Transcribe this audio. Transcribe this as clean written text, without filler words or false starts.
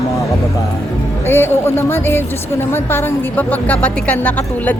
Mga kabataan. Eh, oo naman, eh, Diyos ko naman, parang hindi ba pagkabatikan na katulad.